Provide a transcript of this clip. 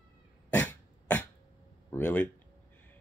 Really?